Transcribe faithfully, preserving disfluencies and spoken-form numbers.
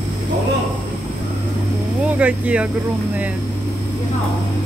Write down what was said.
О, какие огромные.